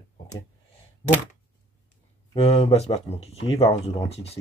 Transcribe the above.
Ok. Bon. Bah, c'est parti mon kiki. Variance de grand X.